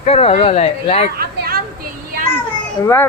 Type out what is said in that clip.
કરો, લાઈક. આપણે આમ કે ઈ આમ કે. વાહ.